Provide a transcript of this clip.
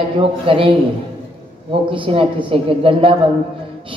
जो करेंगे वो किसी ना किसी के गंडा बंद।